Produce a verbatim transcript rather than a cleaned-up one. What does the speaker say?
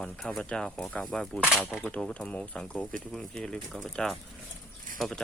ข้าพเจ้าขอกราบไหว้บูชาพระพุทโธพระธรรมโมสังโฆเป็นที่พึ่งที่ระลึกของข้าพเจ้า ข้าพเจ้า